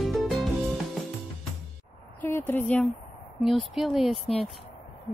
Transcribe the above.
Привет, друзья! Не успела я снять.